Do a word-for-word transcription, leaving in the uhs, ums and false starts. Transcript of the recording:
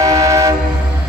(no speech)